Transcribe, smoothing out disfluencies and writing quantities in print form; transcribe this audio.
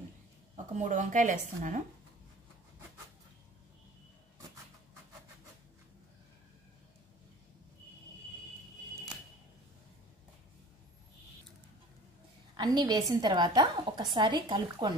ఒక 3 వంకాయలు వేస్తున్నాను. అన్నీ వేసిన తర్వాత ఒకసారి కలుపుకోండి.